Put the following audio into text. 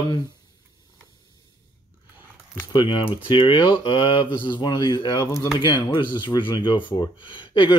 Just putting on material. This is one of these albums, and again, what does this originally go for? It goes.